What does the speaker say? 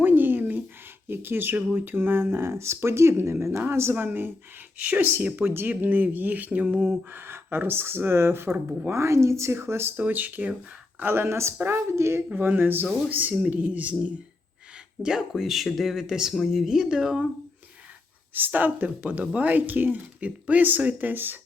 Бегоніями, які живуть у мене, з подібними назвами. Щось є подібне в їхньому розфарбуванні цих листочків, але насправді вони зовсім різні. Дякую, що дивитесь моє відео. Ставте вподобайки, підписуйтесь.